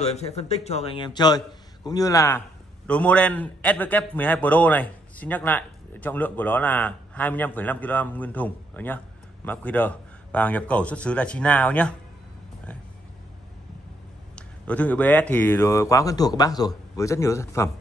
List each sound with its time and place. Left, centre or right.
0.0 s a man's voice: centre
14.7 s a man's voice: centre